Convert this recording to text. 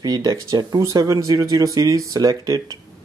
DeskJet 2700 series, select it.